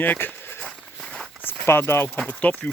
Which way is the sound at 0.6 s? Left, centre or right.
Centre.